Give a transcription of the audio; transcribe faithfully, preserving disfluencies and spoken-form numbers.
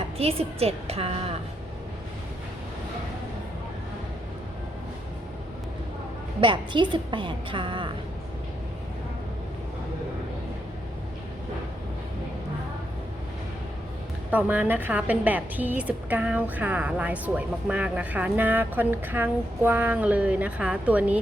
ที่ สิบเจ็ด ค่ะ แบบที่ สิบแปด ค่ะ ต่อมานะคะเป็นแบบที่ ยี่สิบเก้า ค่ะ ลายสวยมากๆนะคะ หน้าค่อนข้างกว้างเลยนะคะ ตัวนี้